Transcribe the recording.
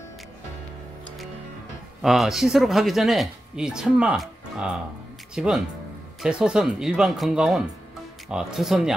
씻으러 가기 전에 이 천마 집은 제 소선 일반 건강원 두 손.